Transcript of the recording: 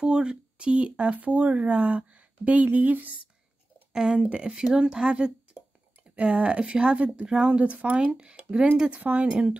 4 bay leaves, and if you don't have it, if you have it grounded fine, grind it fine.